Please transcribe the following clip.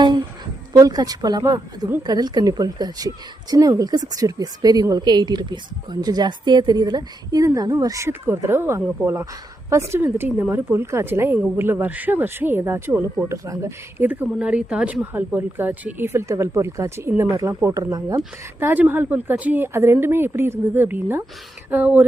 பொருட்காட்சி போகலாமா? அதுவும் கடல் கன்னி பொருட்காட்சி. சின்னவங்களுக்கு 60 ருபீஸ், பெரியவங்களுக்கு 80 ருபீஸ். கொஞ்சம் ஜாஸ்தியாக தெரியுதுல, இருந்தாலும் வருஷத்துக்கு ஒரு தடவை வாங்க போகலாம். ஃபஸ்ட்டு வந்துட்டு இந்த மாதிரி பொருட்காட்சிலாம் எங்கள் ஊரில் வருஷம் வருஷம் ஏதாச்சும் ஒன்று போட்டுடுறாங்க. இதுக்கு முன்னாடி தாஜ்மஹால் பொருட்காட்சி, ஈஃபில் டவர் பொருட்காட்சி இந்த மாதிரிலாம் போட்டிருந்தாங்க. தாஜ்மஹால் பொருட்காட்சி அது ரெண்டுமே எப்படி இருந்தது அப்படின்னா, ஒரு